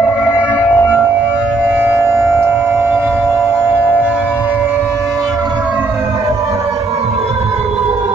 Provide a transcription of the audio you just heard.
(no speech)